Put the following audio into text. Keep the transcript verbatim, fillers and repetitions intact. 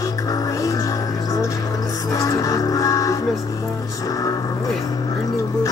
He's working on Netflix T V with Miss Marvel with her new movie.